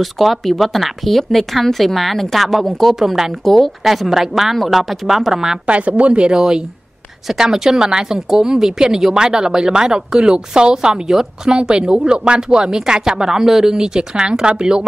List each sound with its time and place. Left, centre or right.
0.0 s speech: centre
3.4 s speech: centre
3.8 s speech: centre
5.7 s a woman's voice: right